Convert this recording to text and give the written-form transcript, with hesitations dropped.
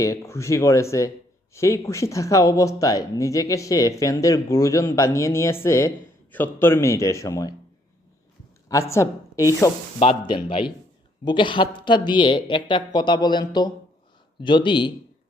খুশি করেছে। সেই খুশি থাকা অবস্থায় নিজেকে সে ফ্যানদের গুরুজন বানিয়ে নিয়েছে 70 মিনিটের সময়। আচ্ছা, এইসব বাদ দেন ভাই, বুকে হাতটা দিয়ে একটা কথা বলেন তো, যদি